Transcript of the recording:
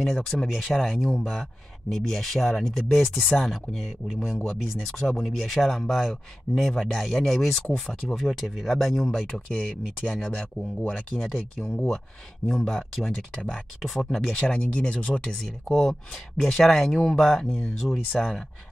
Naweza kusema biashara ya nyumba ni biashara, ni the best sana kwenye ulimwengu wa business, kwa sababu ni biashara ambayo never die, yani haiwezi kufa kivyo vyote vile. Labda nyumba itokee mitihani labda ya kuungua, lakini hata ikiungua nyumba kiwanja kitabaki, tofauti na biashara nyingine zozote zile. Kwa biashara ya nyumba ni nzuri sana.